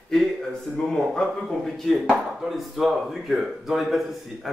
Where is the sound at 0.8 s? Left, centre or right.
Centre.